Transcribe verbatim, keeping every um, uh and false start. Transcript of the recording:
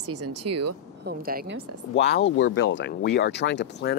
Season two, Home Diagnosis. While we're building, we are trying to plan